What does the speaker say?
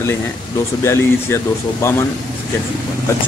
हैं 242 या 252 square feet पर। अच्छा।